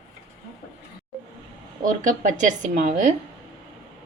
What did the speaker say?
1 cup பச்சரிசி மாவு.